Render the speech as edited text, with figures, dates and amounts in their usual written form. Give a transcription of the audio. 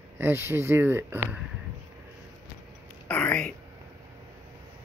That should do it. Alright.